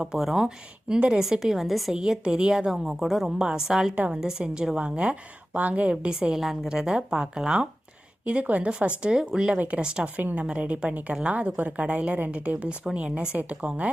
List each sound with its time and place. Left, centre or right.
0.0 s a woman's voice: centre
0.9 s a woman's voice: right
1.2 s a woman's voice: centre
8.2 s a woman's voice: right
9.6 s a woman's voice: right
10.2 s a woman's voice: right